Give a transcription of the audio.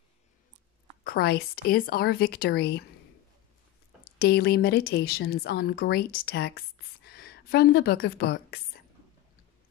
Christ is our victory. Daily Meditations on Great Texts from the Book of Books.